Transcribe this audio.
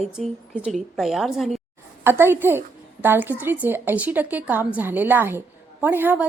खिचडी तयार झाली. आता इथे डाळ खिचडीचे 80% काम झालेलं आहे, पण ह्या.